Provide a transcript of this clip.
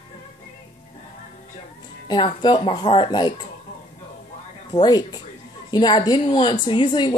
And I felt my heart like break. You know, I didn't want to. Usually